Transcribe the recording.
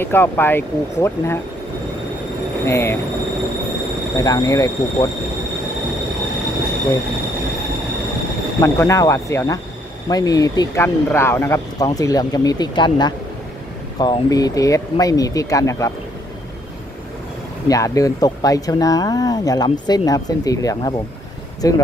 ก็ไปคูคตนะฮะ นี่ ไปทางนี้เลยคูคต เว้ย มันก็น่าหวาดเสียวนะ ไม่มีที่กั้นราวนะครับ ของสีเหลืองจะมีที่กั้นนะ ของ BTS ไม่มีที่กั้นนะครับ อย่าเดินตกไปเชียวนะ อย่าล้ำเส้นนะครับ เส้นสีเหลืองนะครับผม ซึ่ง